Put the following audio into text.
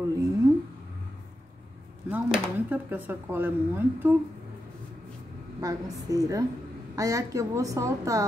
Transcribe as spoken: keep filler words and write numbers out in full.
Não muita, porque essa cola é muito bagunceira. Aí, aqui eu vou soltar.